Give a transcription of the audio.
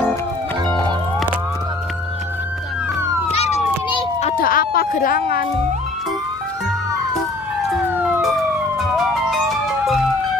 Ada apa gerangan?